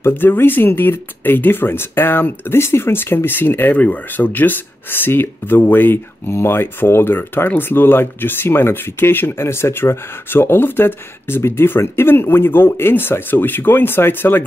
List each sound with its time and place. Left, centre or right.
0.0 s speech: left